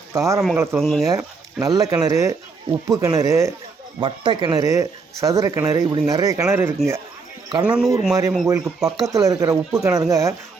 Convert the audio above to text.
தாரமங்கலத்தில் வந்துங்க நல்ல கிணறு, உப்பு கிணறு, வட்ட கிணறு, சதுர கிணறு, இப்படி நிறைய கிணறு இருக்குங்க. கண்ணனூர் மாரியம்மன் கோயிலுக்கு பக்கத்தில் இருக்கிற உப்பு கிணறுங்க.